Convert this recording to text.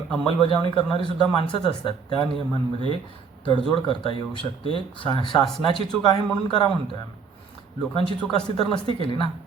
अंमलबजावणी करणारी सुद्धा माणसंच असतात. त्या नियमांमध्ये तडजोड करता येऊ शकते. शासनाची चूक आहे म्हणून करा म्हणतोय आम्ही. लोकांची चूक असती तर नसती केली ना.